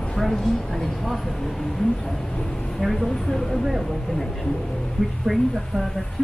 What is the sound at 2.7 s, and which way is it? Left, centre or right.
Speech, centre.